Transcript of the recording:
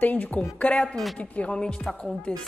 Tem de concreto, do que realmente está acontecendo.